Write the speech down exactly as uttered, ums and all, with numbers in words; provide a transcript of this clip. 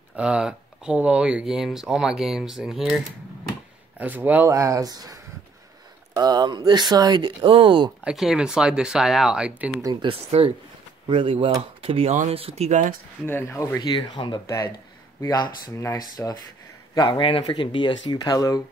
Uh, hold all your games, all my games in here, as well as um, this side. Oh, I can't even slide this side out. I didn't think this through really well, to be honest with you guys. And then over here on the bed, we got some nice stuff. Got a random freaking B S U pillow.